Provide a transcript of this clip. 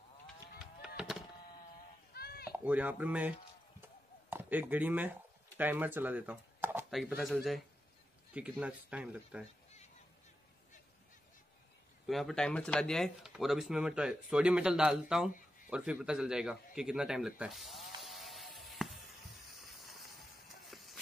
और यहाँ पर मैं एक घड़ी में टाइमर चला देता हूँ ताकि पता चल जाए कि कितना टाइम लगता है। तो यहाँ पर टाइमर चला दिया है और अब इसमें मैं सोडियम मेटल डालता हूँ और फिर पता चल जाएगा कि कितना टाइम लगता है।